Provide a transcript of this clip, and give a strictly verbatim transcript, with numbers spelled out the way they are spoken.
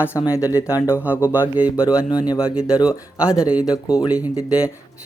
ಆ ಸಮಯದಲ್ಲಿ ತಾಂಡವ್ ಹಾಗೂ ಭಾಗ್ಯ ಇಬ್ಬರು ಅನ್ಯೋನ್ಯವಾಗಿದ್ದರು. ಆದರೆ ಇದಕ್ಕೂ ಹುಳಿ ಹಿಂಡಿದ್ದೆ.